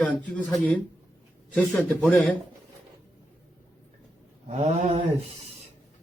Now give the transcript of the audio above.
찍은 사진 재수씨한테 보내. 아이씨.